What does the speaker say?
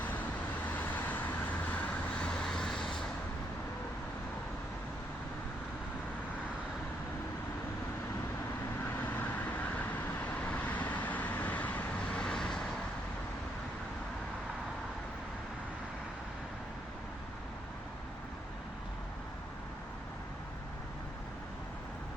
(no speech)